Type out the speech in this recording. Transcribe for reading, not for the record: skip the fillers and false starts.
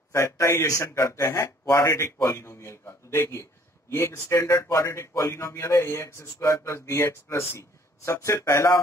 Factorisation करते हैं quadratic polynomial का। तो देखिए ये एक standard quadratic polynomial है, ax square plus bx plus c। सबसे पहला।